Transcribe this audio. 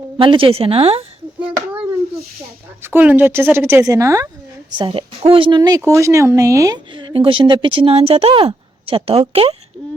మళ్ళీ చేసానా? స్కూల్ నుంచి వచ్చేసరికి చేసేనా? సరే, కూర్చుని ఉన్నాయి, కూర్చునే ఉన్నాయి. ఇంకొంచెం తెప్పించిన చేత చెత్త. ఓకే.